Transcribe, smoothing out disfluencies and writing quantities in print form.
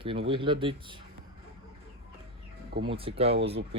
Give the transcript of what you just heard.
Він виглядить. Кому цікаво, зупиніть.